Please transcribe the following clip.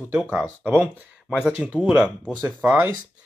No teu caso, tá bom? Mas a tintura você faz.